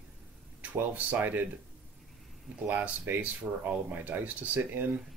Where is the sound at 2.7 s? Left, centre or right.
Right.